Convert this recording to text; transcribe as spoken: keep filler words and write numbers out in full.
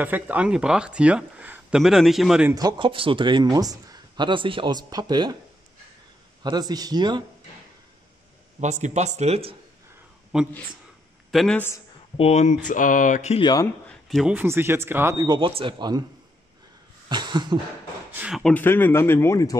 Perfekt angebracht hier, damit er nicht immer den Kopf so drehen muss, hat er sich aus Pappe, hat er sich hier was gebastelt und Dennis und äh, Kilian, die rufen sich jetzt gerade über WhatsApp an und filmen dann den Monitor.